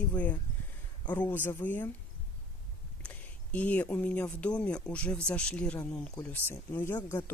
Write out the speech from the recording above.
Розовые. И у меня в доме уже взошли ранункулюсы. Но я